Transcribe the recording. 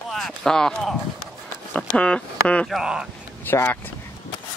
Oh. Chalked.